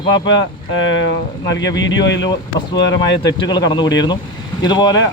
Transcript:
പാപ്പ നൽകിയ വീഡിയോയിൽ വസ്തുതപരമായ തെറ്റുകൾ കടന്നുകൂടിയിരുന്നു. ഇതുപോലെ.